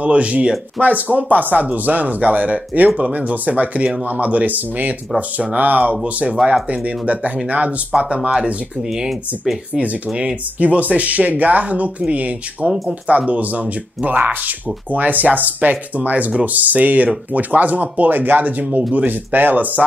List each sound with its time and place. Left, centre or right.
0.0 s speech: right
8.2 s speech: centre
9.8 s speech: right
12.6 s speech: centre
13.3 s speech: right
18.9 s speech: right